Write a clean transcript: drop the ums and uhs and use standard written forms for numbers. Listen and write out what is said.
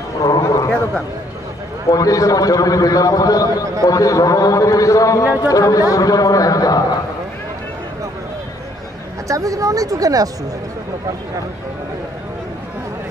କେ ଦୋକାନ? 25 ଏବଂ 26 ପିଲା 25 ଭଗବତୀ ମିଶ୍ର, 26 ସୂର୍ଯ୍ୟମଣି ହାସଦା। ଚାବି ନ ନେଇଛୁ, କେନେ ଆସୁଛୁ?